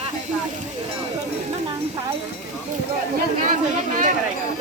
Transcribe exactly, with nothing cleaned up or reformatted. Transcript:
มานั่งขาย